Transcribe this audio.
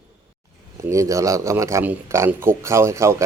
อันนี้เดี๋ยวเราก็มาทำการคลุกเข้าให้เข้ากัน